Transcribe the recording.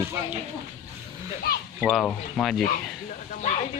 Wow, magic.